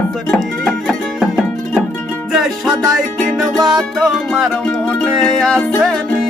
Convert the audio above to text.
কি? যে সদাই কিনবা তোমার মনে আসেনি।